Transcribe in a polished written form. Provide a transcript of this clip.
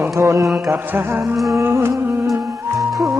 ทนกับช้ำทุ